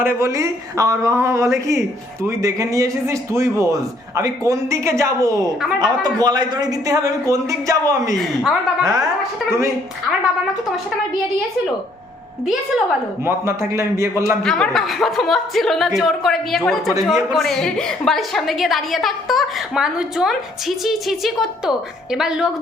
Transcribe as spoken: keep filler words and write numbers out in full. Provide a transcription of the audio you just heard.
বলি, আমার বাবা মা বলে কি, তুই দেখে নিয়ে এসেছিস, তুই বোঝ। আমি কোন দিকে যাব? আমার তো আমার বাবা মা- গলায় দড়ি দিতে হবে, আমি কোন দিক যাব আমি? আমার বাবা মা হ্যাঁ? তোমার সাথে আমার তুমি বিয়ে- আমার বাবা মা কি তোমার সাথে আমার বিয়ে দিয়েছিল? দিয়েছিল বলো? মত না থাকলে আমি বিয়ে করলাম কি করে? আমার বাবা মা তো মত ছিল না, কে- জোর করে বিয়ে করেছে, জোর করে বিয়ে জোর করে। করেছে? বাড়ির সামনে গিয়ে দাঁড়িয়ে থাকতো, মানুষজন ছিছি ছিছি করতো। এবার লোক।